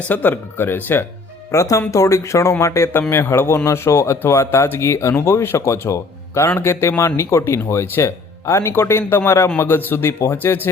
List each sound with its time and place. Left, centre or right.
0.1 s speech: left
1.5 s speech: left